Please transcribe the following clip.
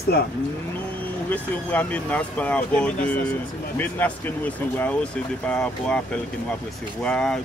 Nou resevwa menas pa rapò de menas ke nou resevwa yo, se de pa rapò apèl ke nou ap resevwa.